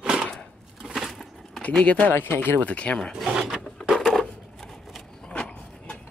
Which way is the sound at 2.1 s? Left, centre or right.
Left.